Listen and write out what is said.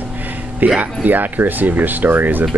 The accuracy of your story is a bit.